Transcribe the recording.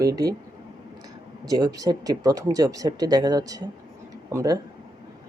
BD যে ওয়েবসাইটটি, প্রথম যে ওয়েবসাইটটি দেখা যাচ্ছে, আমরা।